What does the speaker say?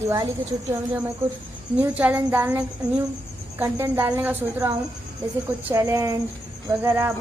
दिवाली की छुट्टियों में जो मैं कुछ न्यू चैलेंज डालने, न्यू कंटेंट डालने का सोच रहा हूँ, जैसे कुछ चैलेंज वगैरह।